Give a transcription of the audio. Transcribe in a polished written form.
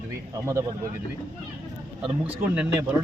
ಅಹಮದಾಬಾದ್ಗೆ ಹೋಗಿದ್ವಿ. ಅದು ಮುಗಿಸ್ಕೊಂಡು ನಿನ್ನೆ ಬರೋಡ.